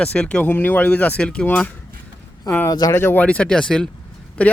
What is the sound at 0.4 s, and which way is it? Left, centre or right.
Speech, left.